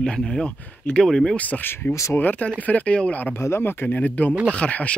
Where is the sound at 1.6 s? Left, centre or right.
Left.